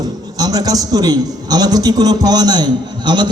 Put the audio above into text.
আমরা কাজ করি, আমাদের কি কোনো পাওয়া নাই? আমাদের।